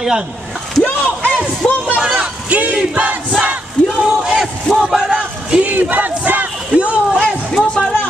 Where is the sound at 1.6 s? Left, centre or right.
Left.